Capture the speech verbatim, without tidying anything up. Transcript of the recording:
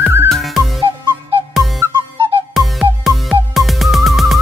(no speech)